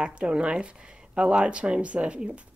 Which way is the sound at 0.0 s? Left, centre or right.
Right.